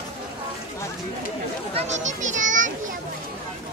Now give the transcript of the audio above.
Kan ini beda lagi ya, Bu.